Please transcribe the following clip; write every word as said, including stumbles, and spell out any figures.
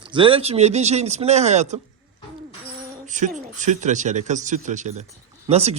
Zeynep'ciğim, yediğin şeyin ismi ne hayatım? Süt, süt reçeli kız, süt reçeli. Nasıl?